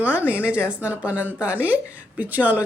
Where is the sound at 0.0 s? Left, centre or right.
Right.